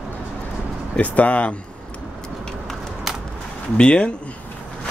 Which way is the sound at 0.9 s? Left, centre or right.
Left.